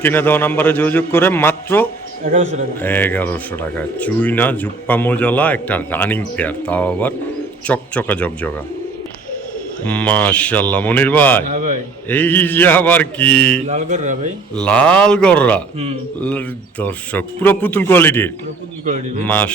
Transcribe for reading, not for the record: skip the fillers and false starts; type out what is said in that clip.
কিনে দেওয়া নাম্বারে যোগাযোগ করে মাত্র 1100 টাকা। 1100 টাকা। চুইনা জুপ্পা মোজালা একটা রানিং পেয়ার, তাও আবার চকচকা জকজকা। মাশাল্লাহ মনির ভাই। হ্যাঁ ভাই। এই যে আবার কি? লাল গররা ভাই। লাল গররা। দর্শক, পুরো পুতুল কোয়ালিটির। পুরো পুতুল কোয়ালিটি।